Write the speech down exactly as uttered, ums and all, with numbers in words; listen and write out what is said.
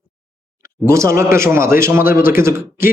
গোছালো একটা সমাজ, এই সমাজের ভিতরে কিছু কি।